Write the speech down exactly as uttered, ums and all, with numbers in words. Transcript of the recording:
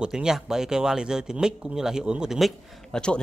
Của tiếng nhạc và equalizer tiếng mic cũng như là hiệu ứng của tiếng mic và trộn.